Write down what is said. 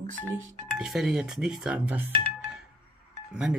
Licht. Ich werde jetzt nicht sagen, was meine